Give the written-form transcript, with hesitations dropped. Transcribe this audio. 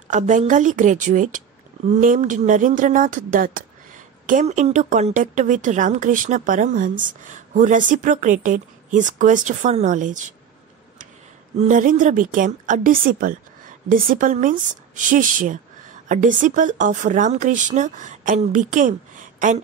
A Bengali graduate named Narendranath Dutt came into contact with Ramakrishna Paramhans, who reciprocated his quest for knowledge. Narendra became a disciple. Disciple means Shishya, a disciple of Ramakrishna, and became an